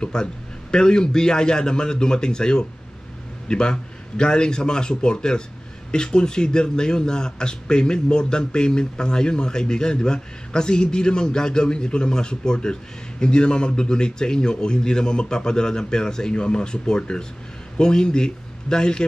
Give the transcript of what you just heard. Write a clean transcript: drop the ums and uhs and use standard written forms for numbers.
Tupad. Pero yung biyaya naman na dumating sa'yo, di ba? Galing sa mga supporters, is considered na yun na as payment, more than payment pa nga yun, mga kaibigan, di ba? Kasi hindi naman gagawin ito ng mga supporters, hindi naman magdo-donate sa inyo o hindi naman magpapadala ng pera sa inyo ang mga supporters kung hindi dahil kay